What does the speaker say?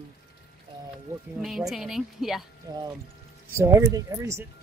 Working on maintaining, yeah. So every